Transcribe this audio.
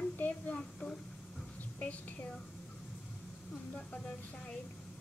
Tape we have to paste here on the other side.